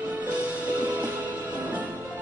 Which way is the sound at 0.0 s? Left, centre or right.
Centre.